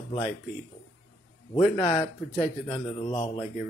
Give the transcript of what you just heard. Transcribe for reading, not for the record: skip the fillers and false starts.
Black people. We're not protected under the law like everybody.